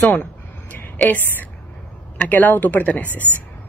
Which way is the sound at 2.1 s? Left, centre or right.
Left.